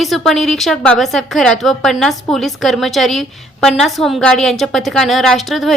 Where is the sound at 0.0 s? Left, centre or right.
Centre.